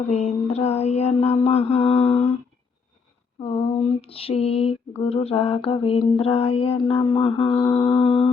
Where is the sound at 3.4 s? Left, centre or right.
Left.